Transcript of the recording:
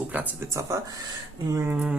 Współpracy wycofa.